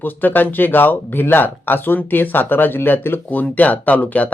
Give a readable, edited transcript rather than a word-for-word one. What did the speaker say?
पुस्तकांचे गाव भिलार असून ते सातारा जिल्ह्यातील कोणत्या तालुक्यात?